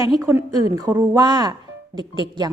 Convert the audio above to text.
ให้คนอื่นเขารู้ว่าเด็กๆอย่าง